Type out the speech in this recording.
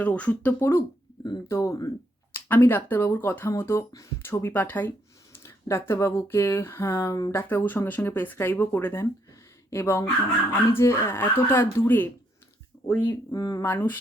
ওষুধ তো পড়ুক। তো আমি ডাক্তারবাবুর কথা মতো ছবি পাঠাই ডাক্তারবাবুকে, ডাক্তারবাবু সঙ্গে সঙ্গে প্রেসক্রাইবও করে দেন। এবং আমি যে এতটা দূরে ওই মানুষ।